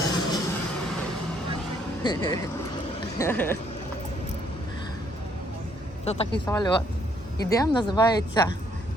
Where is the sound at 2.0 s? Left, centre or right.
Centre.